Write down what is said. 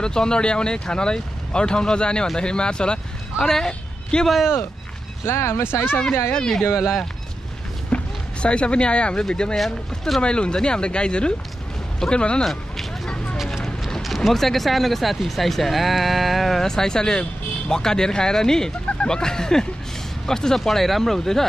चन्द्रडी आउने खानालाई, अरू ठाउँ नजाने भन्दाखेरि मार्छ होला। अरे के भयो ला, हाम्रो साइसा पनि आयो भिडियोमा, ला साइसा पनि आयो हाम्रो भिडियोमा यार। कस्तो रमाइलो हुन्छ नि हाम्रो गाइजहरू, हो कि भन न। मोक्साको सानोको साथी साइसा, साइसाले भक्का धेर खाएर नि भक्का। कस्तो छ पढाइ, राम्रो हुँदैछ?